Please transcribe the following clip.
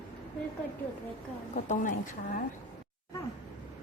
แม่กดหยุดไว้ก่อน กดตรงไหนคะ ค่ะ